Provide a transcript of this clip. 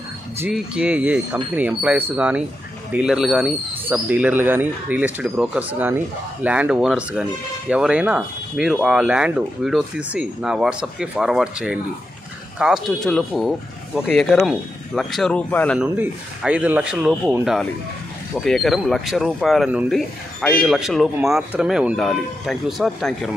GKA company employees కానీ, డీలర్లు కానీ, సబ్ డీలర్లు కానీ, real estate brokers కానీ, ల్యాండ్ ఓనర్స్ కానీ ఎవరైనా మీరు ఆ ల్యాండ్ వీడియో తీసి నా వాట్సాప్కి ఫార్వర్డ్ చేయండి. కాస్ట్ వచ్చేలోపు ఒక ఎకరము 1,00,000 రూపాయల నుండి 5 లక్షల లోపు ఉండాలి. ఒక ఎకరం 1,00,000 రూపాయల నుండి 5 లక్షల లోపు మాత్రమే ఉండాలి. Thank you sir, thank you.